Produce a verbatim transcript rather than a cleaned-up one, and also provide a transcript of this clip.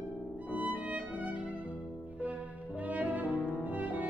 (no speech)